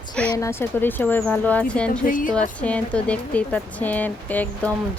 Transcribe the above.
আশা করি সবাই ভালো আছেন, সুস্থ আছেন। তো দেখতেই পাচ্ছেন একদম।